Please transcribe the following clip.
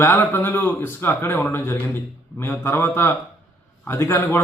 వేల టన్నులు ఇసుక అక్కడే ఉండడం జరిగింది. మేము తర్వాత అధికారులు కూడా.